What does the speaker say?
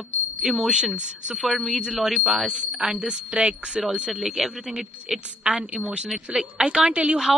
Emotions. So for me, Jalori Pass and this trek, Serolsar Lake, everything, it's an emotion. It's like I can't tell you how